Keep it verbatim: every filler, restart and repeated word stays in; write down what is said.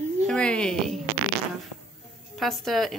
Hooray! We have pasta in